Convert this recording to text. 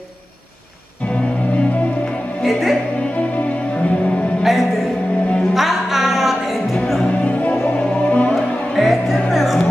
¿Este? Este. Ah, este mejor. Este mejor.